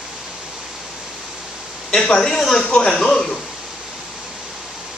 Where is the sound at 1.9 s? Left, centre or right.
Centre.